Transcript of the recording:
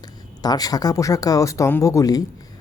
তার শাখা প্রশাখা ও স্তম্ভগুলি।